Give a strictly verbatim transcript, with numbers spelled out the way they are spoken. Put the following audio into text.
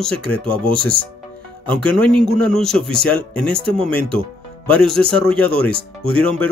Secreto a voces. Aunque no hay ningún anuncio oficial en este momento, varios desarrolladores pudieron ver.